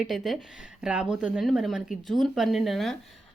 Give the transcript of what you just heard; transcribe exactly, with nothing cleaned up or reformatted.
అయితే రాబోతుందండి. మరి మనకి జూన్ పన్నెండున.